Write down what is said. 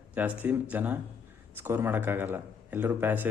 ಜಾಸ್ತಿ ಜನ ಸ್ಕೋರ್ ಮಾಡೋಕ್ಕಾಗಲ್ಲ. ಎಲ್ಲರೂ ಪ್ಯಾಸೇಜ್.